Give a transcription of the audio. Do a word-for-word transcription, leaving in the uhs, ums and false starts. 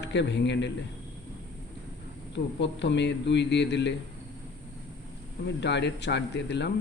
কে ভেঙে নিলে। তো প্রথমে দুই দিয়ে দিলে, আমি ডাইরেক্ট চার দিয়ে দিলাম।